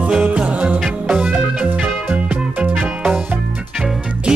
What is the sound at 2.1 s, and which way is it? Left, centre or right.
Music, right.